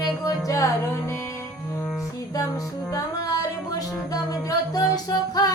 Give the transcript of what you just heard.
গোচারণে। সিদাম সুদাম আর বসুদাম যত সখা।